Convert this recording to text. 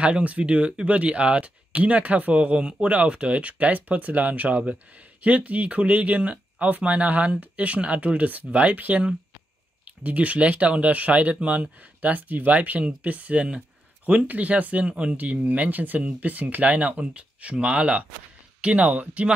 Haltungsvideo über die Art Gina Caforum oder auf Deutsch Geißporzellanschabe. Hier die Kollegin auf meiner Hand ist ein adultes Weibchen. Die Geschlechter unterscheidet man, dass die Weibchen ein bisschen ründlicher sind und die Männchen sind ein bisschen kleiner und schmaler. Genau, die